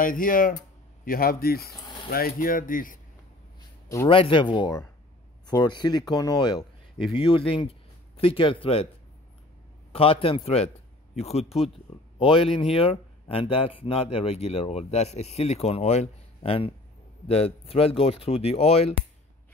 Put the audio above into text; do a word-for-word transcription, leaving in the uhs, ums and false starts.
Right here, you have this, right here, this reservoir for silicone oil. If you're using thicker thread, cotton thread, you could put oil in here, and that's not a regular oil, that's a silicone oil, and the thread goes through the oil.